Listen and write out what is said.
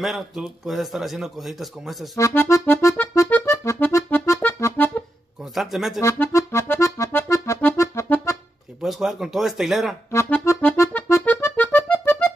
Tú puedes estar haciendo cositas como estas constantemente. Y puedes jugar con toda esta hilera.